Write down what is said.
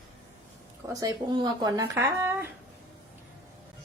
ขอใส่ผงนัวก่อนนะคะ